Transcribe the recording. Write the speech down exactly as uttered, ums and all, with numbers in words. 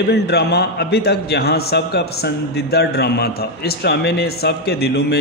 Drama अभी तक जहां सबका पसंदीदा ड्रामा था, इस ड्रामे ने सबके दिलों में।